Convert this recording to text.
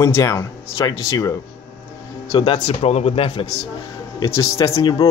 Going down, straight to zero. So that's the problem with Netflix. It's just testing your